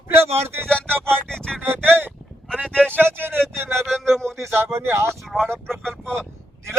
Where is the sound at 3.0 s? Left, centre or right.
Right.